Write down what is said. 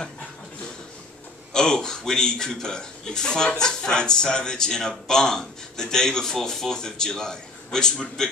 Oh, Winnie Cooper, you fucked Fred Savage in a barn the day before 4th of July, which would